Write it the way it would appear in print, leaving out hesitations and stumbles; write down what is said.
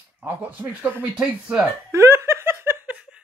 I've got something stuck in my teeth, sir.